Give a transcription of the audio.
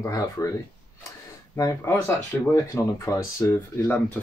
I have really. Now, I was actually working on a price of 11 to